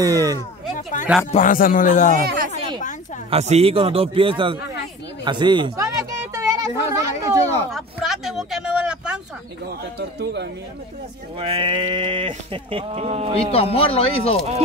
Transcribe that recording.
La panza no le da. Así, con los dos pies. Así. ¿Cómo es que estuviera zurrando? Apúrate vos que me duele la panza. Y como que tortuga, mira. Y tu amor lo hizo.